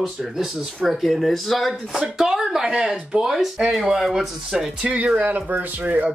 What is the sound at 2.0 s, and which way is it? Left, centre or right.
Speech, centre.